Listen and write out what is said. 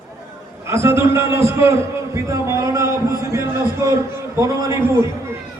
আসাদুল্লাহ লস্কর, পিতা মাওলানা আবু সুফিয়ান লস্কর, বনমালীপুর।